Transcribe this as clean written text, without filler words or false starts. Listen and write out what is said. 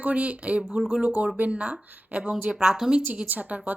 করি এই ভুলগুলো করবেন না এবং যে প্রাথমিক চিকিৎসাটার কথা।